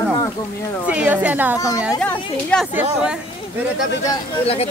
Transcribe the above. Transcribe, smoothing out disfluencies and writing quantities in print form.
Andaba con miedo. Sí, yo sí andaba con miedo. Yo sí estuve. Pero esta picha, la que